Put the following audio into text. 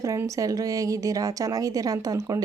Friends, ಎಲ್ಲರೂ ಹೇಗಿದ್ದೀರಾ? ಚೆನ್ನಾಗಿದ್ದೀರಾ ಅಂತ ಅಂದ್ಕೊಂಡು.